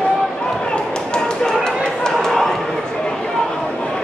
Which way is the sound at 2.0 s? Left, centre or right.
Centre.